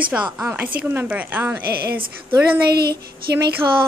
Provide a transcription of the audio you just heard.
Spell. I think I remember it. It is Lord and Lady, Hear Me Call.